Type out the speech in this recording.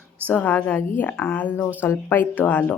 So ಹಾಗಾಗಿ ಹಾಲು ಸ್ವಲ್ಪ ಇತ್ತು ಹಾಲು.